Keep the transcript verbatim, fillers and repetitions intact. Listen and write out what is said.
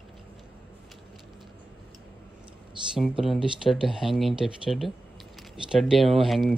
Simple అండి stud, hanging type stud. Stud ఏమో hanging.